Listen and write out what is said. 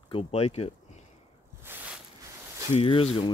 Go bike it. 2 years ago.